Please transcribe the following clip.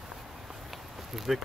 Vic.